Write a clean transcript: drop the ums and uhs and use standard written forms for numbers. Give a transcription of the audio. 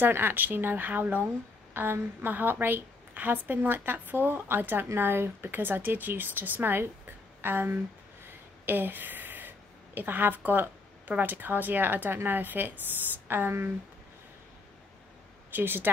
Don't actually know how long my heart rate has been like that for. I don't know, because I did used to smoke. If I have got bradycardia, I don't know if it's due to